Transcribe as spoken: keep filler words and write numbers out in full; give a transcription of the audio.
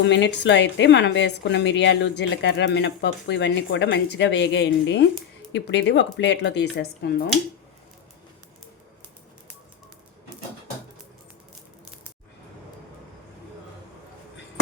మినిట్స్లో అయితే మనం వేసుకున్న మిరియాలు, జీలకర్ర, మినప్పప్పు ఇవన్నీ కూడా మంచిగా వేగాయండి. ఇప్పుడు ఇది ఒక ప్లేట్లో తీసేసుకుందాం.